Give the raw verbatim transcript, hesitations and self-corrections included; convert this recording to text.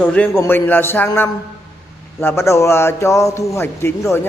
Sầu riêng của mình là sang năm là bắt đầu là cho thu hoạch chính rồi nhá.